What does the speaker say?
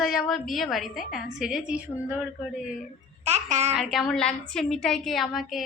যাবো বিয়ে বাড়ি, তাই না? সেজেছি সুন্দর করে। আর কেমন লাগছে মিঠাইকে আমাকে?